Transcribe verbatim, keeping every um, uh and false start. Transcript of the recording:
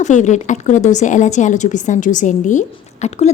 Favourite అటుకుల దోశ ఎలా చేయాలో చూపిస్తాను, చూసేయండి. అటుకుల.